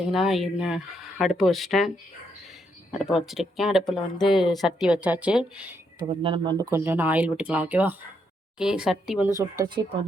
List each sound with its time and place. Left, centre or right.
0.1 s speech: centre
3.1 s speech: centre
6.0 s speech: centre
9.4 s speech: centre